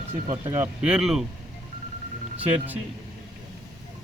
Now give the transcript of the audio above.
కొత్తగా పేర్లు చేర్చి.